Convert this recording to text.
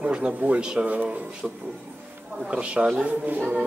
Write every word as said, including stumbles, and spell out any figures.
Можно больше, чтобы украшали.